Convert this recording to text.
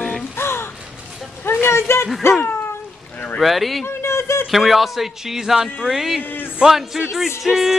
Who knows that song? Ready? Who knows that Can we all say cheese on three? 1, 2, 3, cheese!